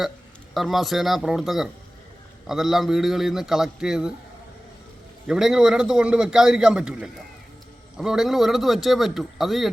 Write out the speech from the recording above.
ധർമ്മസേന പ്രവർത്തകർ അതെല്ലാം വീടുകളിൽ നിന്ന് കളക്ട് ചെയ്ത് എവിടെയെങ്കിലും ഒരിടത്ത് കൊണ്ട് വെക്കാതിരിക്കാൻ പറ്റില്ലല്ലോ. അപ്പോൾ എവിടെയെങ്കിലും ഒരിടത്ത് വെച്ചേ പറ്റൂ. അത്.